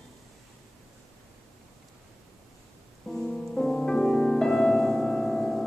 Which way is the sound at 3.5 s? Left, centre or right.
Centre.